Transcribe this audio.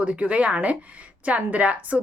ചോദിക്കുകയാണ് ചന്ദ്ര.